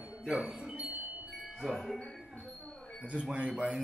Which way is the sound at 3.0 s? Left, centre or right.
Right.